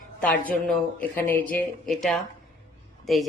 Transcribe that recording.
তার জন্য এখানে এই যে এটা, এই যে।